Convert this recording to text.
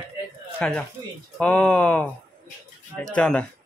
看一下，哦，这样的。